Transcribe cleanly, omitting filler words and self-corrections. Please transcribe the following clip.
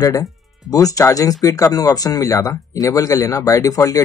है। Boost charging speed का अपने को ऑप्शन मिल जाता, इनेबल कर लेना। बाय डिफॉल्ट ये।